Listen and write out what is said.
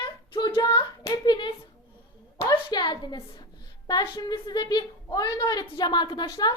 Çocuğa hepiniz hoş geldiniz. Ben şimdi size bir oyun öğreteceğim arkadaşlar.